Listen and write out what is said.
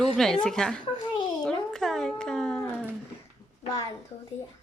รูปหน่อยสิคะ รูปใครค่ะ One, two, three.